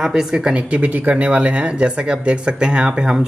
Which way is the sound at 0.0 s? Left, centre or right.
Centre.